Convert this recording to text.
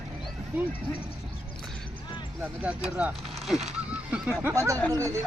Wala, nagatira.